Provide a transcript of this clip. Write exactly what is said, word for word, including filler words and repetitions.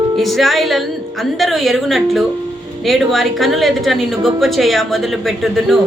Israel అందరూ ఎరుగునట్లు నేడు వారి కన్నుల ఎదుట నిన్ను గొప్ప చేయ మొదలు పెట్టుదును.